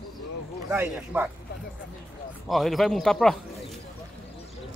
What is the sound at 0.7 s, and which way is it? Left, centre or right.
Speech, centre.